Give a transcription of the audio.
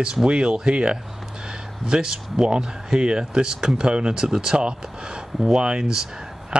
This wheel here, this one here, this component at the top winds